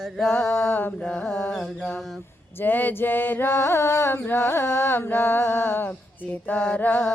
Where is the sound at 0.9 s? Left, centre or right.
Centre.